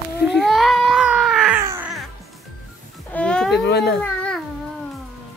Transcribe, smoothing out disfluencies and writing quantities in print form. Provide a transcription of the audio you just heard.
Wake up everyone na.